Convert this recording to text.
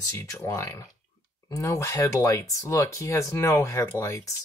Siege line. No headlights. Look, he has no headlights.